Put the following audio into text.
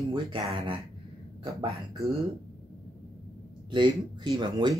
Muối cà này, các bạn cứ nếm khi mà muối.